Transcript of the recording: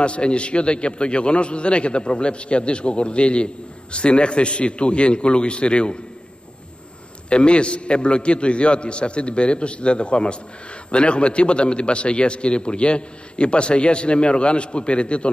Μας ενισχύονται και από το γεγονός ότι δεν έχετε προβλέψει και αντίστοιχο κονδύλι στην έκθεση του Γενικού Λογιστηρίου. Εμείς εμπλοκή του ιδιώτη σε αυτή την περίπτωση δεν δεχόμαστε. Δεν έχουμε τίποτα με την Πασαγές, κύριε Υπουργέ. Η Πασαγές είναι μια οργάνωση που υπηρετεί τον